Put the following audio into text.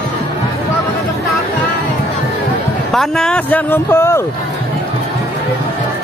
Panas, jangan ngumpul.